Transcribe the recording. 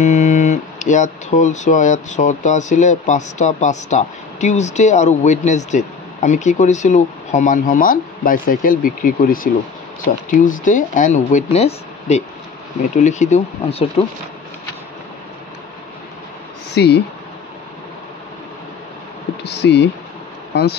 ইয়াত হ'ল চোৱা, ইয়াত ছটা আছিলে, পাঁচটা পাঁচটা। টিউজডে আৰু ৱেডনেছডেত আমি কি কৰিছিলোঁ? সমান সমান বাইচাইকেল বিক্ৰী কৰিছিলোঁ। চোৱা, Tuesday and Wednesday. আমি এইটো লিখি দিওঁ আনচাৰটো চি, এইটো চি।